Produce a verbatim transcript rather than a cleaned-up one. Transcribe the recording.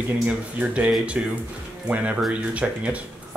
Beginning of your day to whenever you're checking it.